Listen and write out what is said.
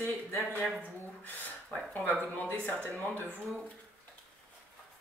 Derrière vous. Ouais, on va vous demander certainement de vous